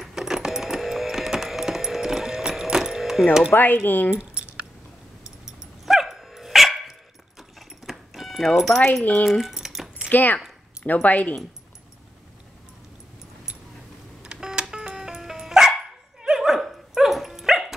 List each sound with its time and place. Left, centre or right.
0.0 s music: centre
3.5 s speech: left
4.2 s keys jangling: right
5.2 s dog: centre
8.5 s speech: centre
9.2 s a sound: centre
10.0 s speech: left
14.2 s music: centre
16.2 s dog: centre